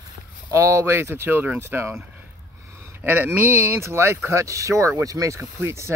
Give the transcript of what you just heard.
Always a children's stone. And it means life cut short, which makes complete sense.